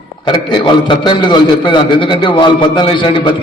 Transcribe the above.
కరెక్టే, వాళ్ళు తప్పేం లేదు వాళ్ళు చెప్పేది అంతే. ఎందుకంటే వాళ్ళు 14 లక్షలు బతికి.